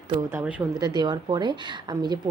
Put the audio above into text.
তো তারপরে সন্ধ্যেটা দেওয়ার পরে আমি যে।